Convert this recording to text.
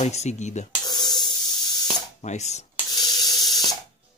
Em seguida. Mas.